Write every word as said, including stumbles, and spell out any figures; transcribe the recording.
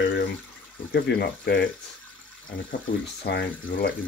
We'll give you an update in a couple of weeks' time. We'll let you